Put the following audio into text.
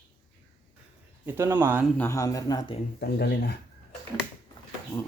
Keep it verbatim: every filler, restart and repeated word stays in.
Ito naman, na-hammer natin, tanggalin na.